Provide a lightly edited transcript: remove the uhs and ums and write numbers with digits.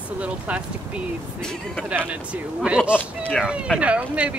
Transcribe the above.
Little plastic beads that you can put on it too, which, Yeah, you know, maybe.